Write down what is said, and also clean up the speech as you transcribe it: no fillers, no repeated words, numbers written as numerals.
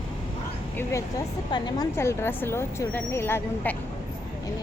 ఇవి వచ్చేసి పని మనుషుల డ్రెస్సులు చూడండి, ఇలాగుంటాయి.